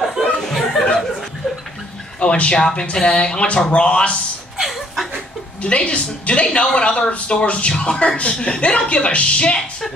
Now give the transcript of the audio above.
I went shopping today. I went to Ross. Do they know what other stores charge? They don't give a shit.